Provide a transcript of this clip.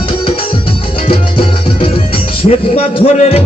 শ্বেত পাথরের।